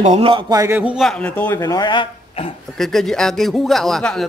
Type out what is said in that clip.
Hôm nọ quay cái hũ gạo nhà tôi phải nói ác. Cái gì à, cái hũ gạo à? Hũ gạo nhà.